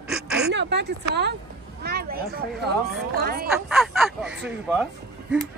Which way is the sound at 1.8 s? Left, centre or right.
Right.